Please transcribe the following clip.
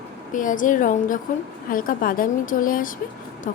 পেঁয়াজের রং যখন হালকা বাদামি চলে আসবে, তখন।